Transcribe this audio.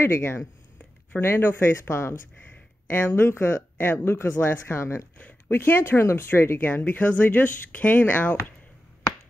Again. Fernando facepalms. And Luca at Luca's last comment. We can't turn them straight again because they just came out.